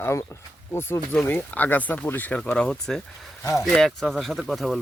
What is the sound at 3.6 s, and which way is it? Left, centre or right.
Speech, centre.